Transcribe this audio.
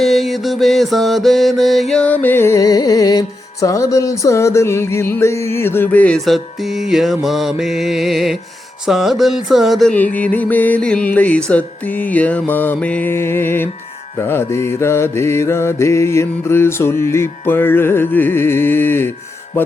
இதுவே சாதனையாமே. சாதல் சாதல் இல்லை இதுவே சத்தியமாமே. சாதல் சாதல் இனிமேல் இல்லை சத்தியமாமே. ராதே ராதே ராதே என்று சொல்லி பழகு.